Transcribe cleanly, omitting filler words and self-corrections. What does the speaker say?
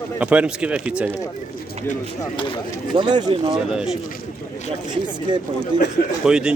A permskie w jakiej cenie? Zależy no. Zależy. Jak wszystkie, pojedyncze. Pojedyncze.